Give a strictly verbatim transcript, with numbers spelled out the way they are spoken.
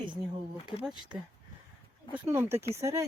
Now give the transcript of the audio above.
Різні головки, бачите? В основному такі середні.